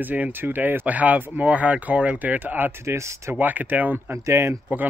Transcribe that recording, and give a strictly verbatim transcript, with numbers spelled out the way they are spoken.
In two days. I have more hardcore out there to add to this, to whack it down, and then we're gonna